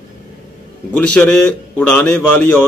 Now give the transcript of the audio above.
गुलशरे उड़ाने वाली।